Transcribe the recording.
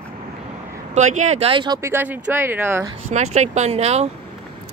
But yeah, guys, hope you guys enjoyed it. Smash like button now.